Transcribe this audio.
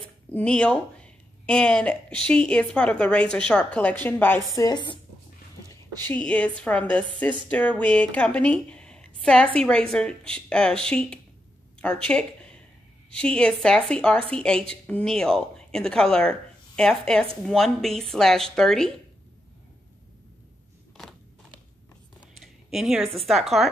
Neil, and she is part of the Razor Sharp collection by Sis. She is from the Sister Wig Company, Sassy Razor Chic or Chick. She is Sassy RCH Neil in the color FS1B/30. And here's the stock card.